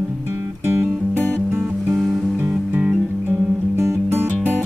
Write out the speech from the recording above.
(no speech)